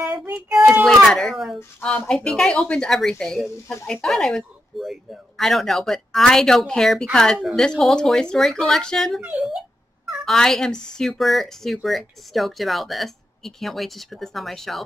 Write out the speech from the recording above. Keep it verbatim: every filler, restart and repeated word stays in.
is way better. Um, I think I opened everything because I thought I was, Right now. I don't know, but I don't care because this whole Toy Story collection, I am super, super stoked about this. I can't wait to put this on my shelf.